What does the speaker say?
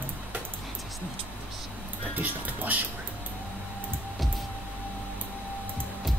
That is not possible. That is not possible.